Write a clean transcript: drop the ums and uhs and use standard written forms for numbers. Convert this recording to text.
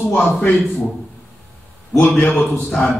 Who are faithful will be able to stand.